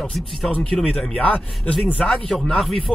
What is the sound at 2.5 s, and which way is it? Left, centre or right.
Speech, centre.